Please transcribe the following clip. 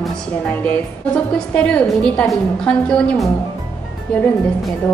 もしれないです。所属してるミリタリーの環境にもよるんですけど。